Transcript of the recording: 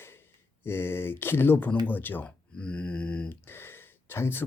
길로 보는 거죠. 자기수.